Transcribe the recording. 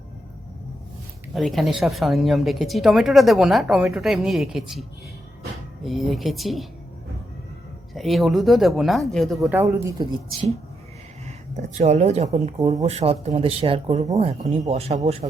আর এখানে সব সরঞ্জাম রেখেছি। টমেটোটা দেবো না, টমেটোটা এমনি রেখেছি, এই রেখেছি। এই হলুদও দেবো না, যেহেতু গোটা হলুদই তো দিচ্ছি। তা চলো, যখন করব সব তোমাদের শেয়ার করব। এখনই বসাবো সব।